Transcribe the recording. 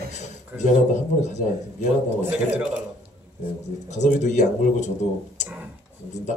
미안하다, 한 번에 가자. 미안하다. 더 세게 때려달라고. 네, 그래서 간섭이도 이 악물고 저도 눈 딱.